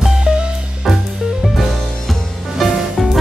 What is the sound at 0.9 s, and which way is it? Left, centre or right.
Music, centre.